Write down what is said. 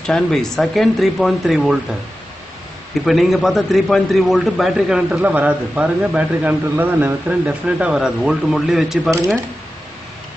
Stand by second 3.3 volt. இப்போ நீங்கள் பார்த்தா 3.3 வோல்ட்டு பேட்டரி கனெக்டரில் வராது. பாருங்கள், பேட்டரி கனெக்டரில் தான் நினைக்கிறேன், டெஃபினட்டாக வராது. வோல்ட் மோட்லேயே வச்சு பாருங்கள்.